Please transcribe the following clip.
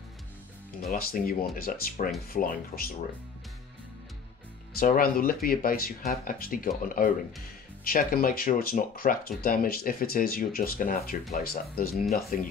And the last thing you want is that spring flying across the room. So around the lip of your base you have actually got an O-ring. Check and make sure it's not cracked or damaged. If it is, you're just going to have to replace that. There's nothing you